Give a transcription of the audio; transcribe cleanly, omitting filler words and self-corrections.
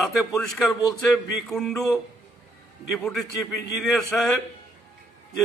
তাতে পরিষ্কার বলছে B Kundu deputy chief engineer সাহেব যে